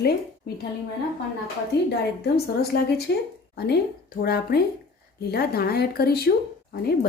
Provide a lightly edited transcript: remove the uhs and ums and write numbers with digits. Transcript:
એટલે મીઠા લીમડાના પાન નાખવાથી દાળ એકદમ સરસ લાગે છે. અને થોડા આપણે લીલા ધાણા એડ કરીશું અને.